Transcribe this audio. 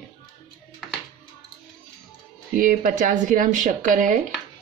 ये 50 ग्राम शक्कर है।